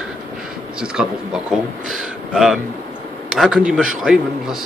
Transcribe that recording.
Ich sitze gerade auf dem Balkon. Da könnt ihr mir schreien, wenn was.